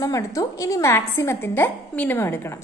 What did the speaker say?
എടുത്തു. ഇനി മാക്സിമത്തിന്റെ മിനിമം എടുക്കണം.